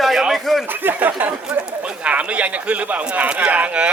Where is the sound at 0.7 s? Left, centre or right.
Right.